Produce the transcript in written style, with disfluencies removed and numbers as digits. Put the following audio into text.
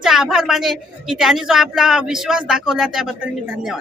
आभार माने की त्यांनी जो आपला विश्वास दाखवला त्याबद्दल मी धन्यवाद.